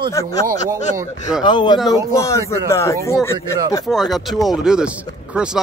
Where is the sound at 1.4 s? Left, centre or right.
Centre.